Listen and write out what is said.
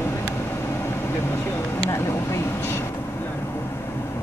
And that little beach.